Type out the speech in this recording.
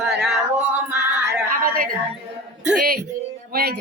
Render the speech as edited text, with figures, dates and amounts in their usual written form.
કરાવો મારા. આ બધા એ.